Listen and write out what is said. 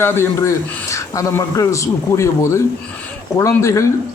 என்று அந்த மக்கள் கூறிய போது குழந்தைகள்.